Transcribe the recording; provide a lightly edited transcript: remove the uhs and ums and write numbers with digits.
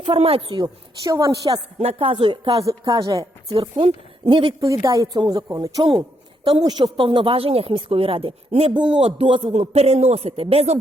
Інформацію, що вам зараз наказує, каже Цвіркун, не відповідає цьому закону. Чому? Тому що в повноваженнях міської ради не було дозволу переносити без.